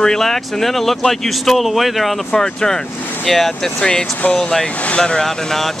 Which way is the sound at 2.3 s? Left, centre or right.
Centre.